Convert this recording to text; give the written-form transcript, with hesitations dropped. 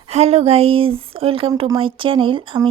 Hello guys, welcome to my channel. আমি